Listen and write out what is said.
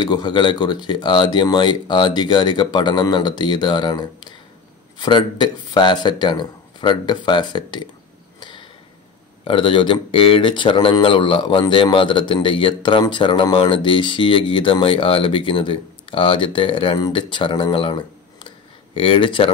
ഗുഹകളെക്കുറിച്ച് ആദ്യമായി ആധികാരിക പഠനം നടത്തിയത് ആരാണ്? ഫ്രെഡ് ഫാസറ്റ് ആണ്. Fred Fawcett. അടുത്ത ചോദ്യം, 7 ചരണങ്ങളുള്ള വന്ദേമാതരത്തിന്റെ എത്രാം ചരണമാണ് ദേശീയ ഗീതമായി ആലപിക്കുന്നത്? ആദ്യത്തെ 2 ചരണങ്ങളാണ്. 7 ചരണ.